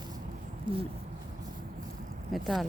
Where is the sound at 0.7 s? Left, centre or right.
Centre.